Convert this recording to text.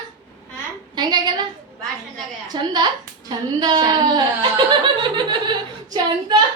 ಹೆಂಗಾಗ್ಯದ? ಚಂದ ಚಂದ ಚಂದ.